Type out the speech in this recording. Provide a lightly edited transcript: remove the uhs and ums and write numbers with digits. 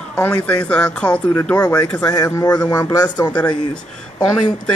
Only things that I call through the doorway, because I have more than one Bloodstone that I use. Only